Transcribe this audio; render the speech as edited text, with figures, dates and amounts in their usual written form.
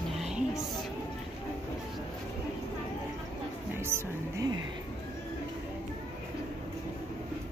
Nice. Nice one there.